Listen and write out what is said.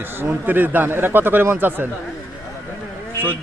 29 ধান। এটা কত করে মন চাচ্ছেন?